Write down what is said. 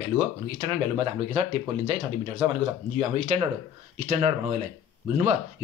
Value हो। भनेको standard भ्यालुमा चाहिँ हाम्रो के छ, टेपको लेन्थ चाहिँ 30 मिटर छ भनेको छ। यो हाम्रो स्ट्यान्डर्ड हो, स्ट्यान्डर्ड भनौँ यसलाई, बुझ्नुभयो।